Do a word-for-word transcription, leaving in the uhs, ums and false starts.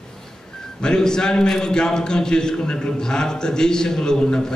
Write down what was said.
మరి ఒకసారి మేము జ్ఞాపకం చేసుకున్నట్లు భారతదేశంలో ఉన్న.